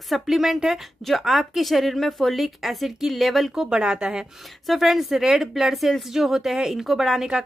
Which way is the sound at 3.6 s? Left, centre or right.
Centre.